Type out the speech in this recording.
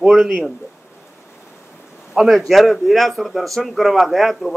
પોળની અંદર અમે જ્યારે દેરાસર દર્શન કરવા ગયા તો.